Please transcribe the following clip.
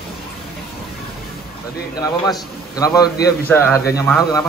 Tadi kenapa Mas? Kenapa dia bisa harganya mahal? Kenapa?